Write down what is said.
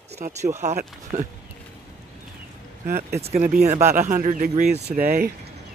It's not too hot. It's going to be about 100 degrees today.